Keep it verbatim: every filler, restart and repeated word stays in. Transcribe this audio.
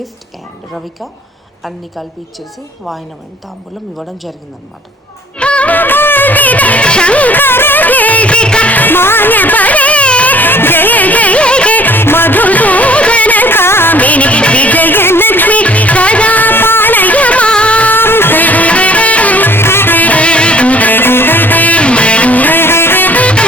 Gift and రవిక అన్ని కలిపి ఇచ్చేసి వాయినమైన తాంబూలం ఇవ్వడం జరిగిందనమాట. శంకర దేశిక మాన్యపదే జయ జయ జయ మధుసూదన కామిని విజయలక్ష్మి సదా పాలయ మాం.